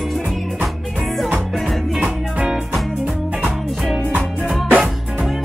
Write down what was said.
Treated me so bad. Need over, getting over, and show you the door.